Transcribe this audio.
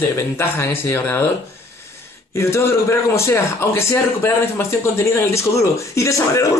De ventaja en ese ordenador. Y lo tengo que recuperar como sea, aunque sea recuperar la información contenida en el disco duro. Y de esa manera.